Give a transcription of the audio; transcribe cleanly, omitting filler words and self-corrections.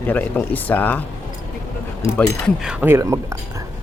Pero itong isa, ano ba yan? Ang hirap mag.